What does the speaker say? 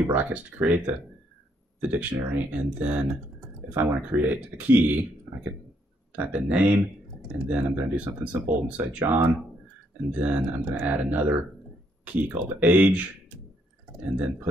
Brackets to create the dictionary, and then if I want to create a key, I could type in name, and then I'm going to do something simple and say John, and then I'm going to add another key called age, and then put